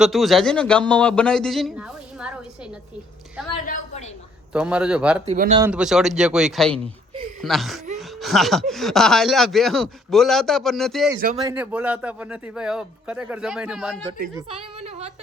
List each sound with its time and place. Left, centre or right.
0.0 s speech: centre
3.7 s a woman's voice: left
4.5 s speech: centre
5.2 s speech: right
5.6 s speech: centre
14.3 s a woman's voice: centre